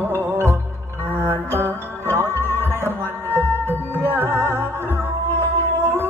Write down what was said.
ผ่านไป ร้องอย่างนี้ได้รางวัล อยากรู้